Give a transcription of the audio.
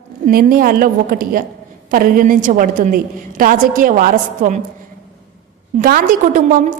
నిర్ణయాల్లో ఒకటిగా పరిగణించబడుతుంది. రాజకీయ వారసత్వం. గాంధీ కుటుంబం.